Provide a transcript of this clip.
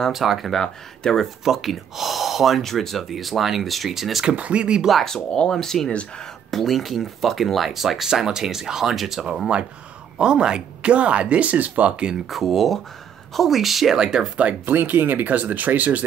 I'm talking about. There were fucking hundreds of these lining the streets, and it's completely black, so all I'm seeing is blinking fucking lights, like simultaneously, hundreds of them. I'm like, oh my god, this is fucking cool. Holy shit, like they're like blinking, and because of the tracers,